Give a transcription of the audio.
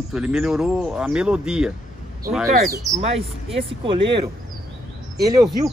Ele melhorou a melodia. Ô, Ricardo, mas esse coleiro, ele ouviu o